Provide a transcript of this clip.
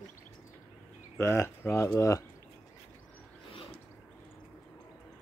There, right there.